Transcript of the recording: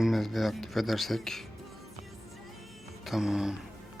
Görünmezliği aktif edersek. Tamam.